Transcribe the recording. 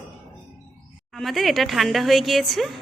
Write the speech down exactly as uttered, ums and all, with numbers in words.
আমাদের এটা ঠান্ডা হয়ে গিয়েছে।